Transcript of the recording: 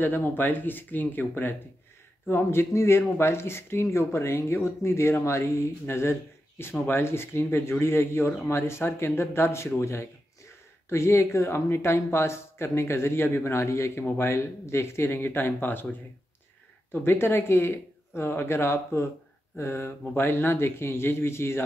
ज़्यादा मोबाइल की स्क्रीन के ऊपर रहते हैं। तो हम जितनी देर मोबाइल की स्क्रीन के ऊपर रहेंगे उतनी देर हमारी नज़र इस मोबाइल की स्क्रीन पर जुड़ी रहेगी और हमारे सर के अंदर दर्द शुरू हो जाएगा। तो ये एक हमने टाइम पास करने का ज़रिया भी बना लिया है कि मोबाइल देखते रहेंगे, टाइम पास हो जाएगा। तो बेहतर है कि अगर आप मोबाइल ना देखें, ये भी चीज़।